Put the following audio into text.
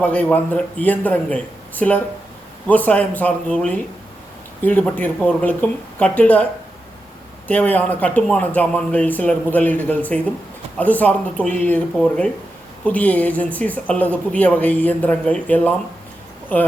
வகை இயந்திரங்கள் சிலர் விவசாயம் சார்ந்த தொழில் ஈடுபட்டிருப்பவர்களுக்கும் கட்டிட தேவையான கட்டுமான ஜாமான்கள் சிலர் முதலீடுகள் செய்தும் அது சார்ந்த தொழிலில் இருப்பவர்கள் புதிய ஏஜென்சிஸ் அல்லது புதிய வகை இயந்திரங்கள் எல்லாம்.